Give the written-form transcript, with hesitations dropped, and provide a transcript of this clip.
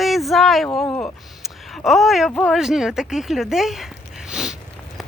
Зайвого. Ой, обожнюю таких людей.